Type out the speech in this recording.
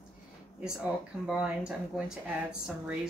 is all combined, I'm going to add some raisin.